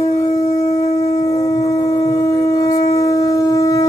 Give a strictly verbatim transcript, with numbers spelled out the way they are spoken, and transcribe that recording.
ଓମ୍ ନମୋ ଭଗବତେ ବାସୁଦେବାୟ।